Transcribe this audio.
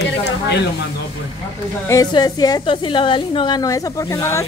Él lo mandó, pues. Eso es cierto, si la Odalis no ganó eso, ¿por qué no lo